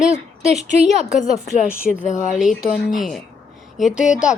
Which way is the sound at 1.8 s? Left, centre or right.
Left.